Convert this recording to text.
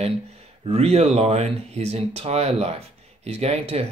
realign his entire life. He's going to